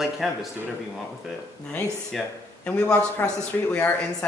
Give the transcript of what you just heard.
Blank canvas, do whatever you want with it. Nice. Yeah. And we walked across the street. We are inside.